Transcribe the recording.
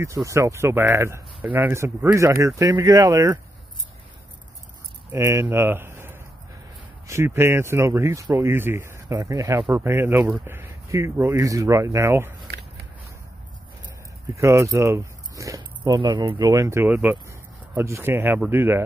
Herself so bad. Like 90 some degrees out here. Tammy, get out there. And she pants and overheats real easy. And I can't have her panting overheat real easy right now because of, well, I'm not going to go into it, but I just can't have her do that.